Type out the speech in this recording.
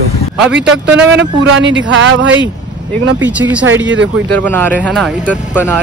अभी तक तो ना मैंने पूरा नहीं दिखाया भाई। एक ना पीछे की साइड ये देखो इधर बना रहे हैं ना, इधर बना।